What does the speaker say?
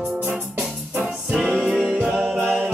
Silber.